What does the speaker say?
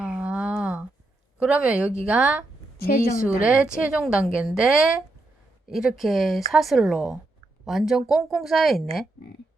아, 그러면 여기가 최종 단계. 미술의 최종 단계인데 이렇게 사슬로 완전 꽁꽁 쌓여 있네. 네.